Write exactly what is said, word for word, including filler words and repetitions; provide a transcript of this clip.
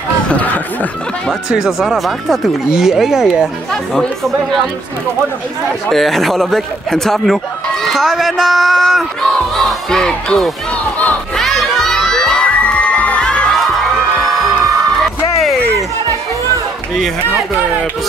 Vagttøser, så er der vagter, du. Ja, ja, ja. Ja, han holder væk. Han tager dem nu. Hej, venner! Flækko. Yay! Vi har den op øh, på.